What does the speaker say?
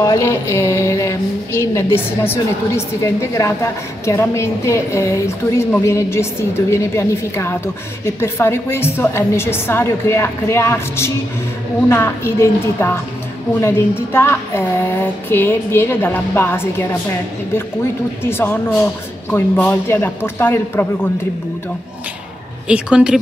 In destinazione turistica integrata chiaramente il turismo viene gestito, viene pianificato e per fare questo è necessario crearci una identità che viene dalla base chiaramente, per cui tutti sono coinvolti ad apportare il proprio contributo. Il contributo.